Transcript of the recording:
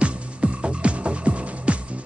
(no speech)